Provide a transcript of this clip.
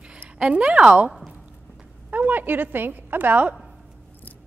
And now I want you to think about